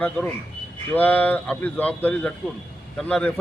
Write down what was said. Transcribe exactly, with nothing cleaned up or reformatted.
करून किंवा आपली जबाबदारी झटकून त्यांना रेफर.